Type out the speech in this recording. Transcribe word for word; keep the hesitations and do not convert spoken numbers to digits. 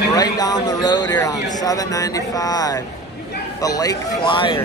Right down the road here on seven ninety-five, the Lake Flyer.